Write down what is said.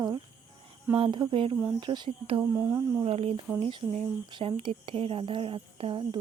মাধবের মন্ত্রসিদ্ধ মোহন মুরালি ধ্বনি শুনে শ্যামতীর্থে রাধার আত্মা।